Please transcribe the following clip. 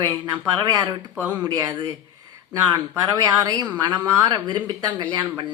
நான் பறவையாரை விட்டு போக முடியாது. நான் பறவையாரையும் மனமாற விரும்பித்தான் கல்யாணம் பண்ணேன்.